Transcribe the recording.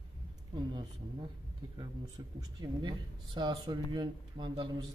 Ondan sonra tekrar bunu sökmüştüm. Şimdi sağ sol yön mandalımızı.